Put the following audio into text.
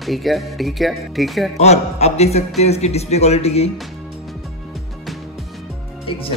ठीक है, ठीक है, ठीक है। और आप देख सकते हैं इसकी डिस्प्ले क्वालिटी की एक झलक।